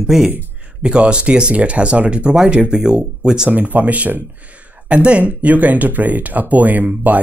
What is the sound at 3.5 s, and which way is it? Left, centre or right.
Speech, right.